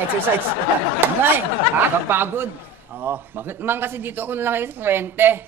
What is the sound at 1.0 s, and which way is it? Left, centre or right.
Speech, right.